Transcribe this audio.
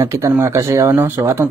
Kita ng mga kasiyaw, no. So atong.